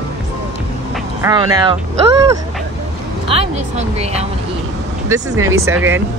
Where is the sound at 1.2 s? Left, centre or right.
Centre.